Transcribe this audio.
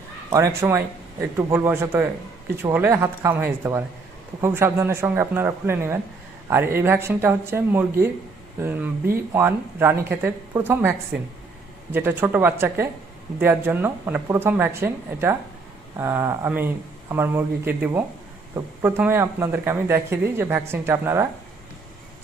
অনেক সময় একটু ভুলবশত কিছু হলে হাত খাম হয়ে যেতে পারে, তো খুব সাবধানের সঙ্গে আপনারা খুলে নেবেন। আর এই ভ্যাকসিনটা হচ্ছে মুরগির B1 রানীক্ষেতের প্রথম ভ্যাকসিন, যেটা ছোট বাচ্চাকে দেওয়ার জন্য, মানে প্রথম ভ্যাকসিন এটা আমি আমার মুরগিকে দেব। তো প্রথমে আপনাদেরকে আমি দেখিয়ে দিই যে ভ্যাকসিনটা আপনারা।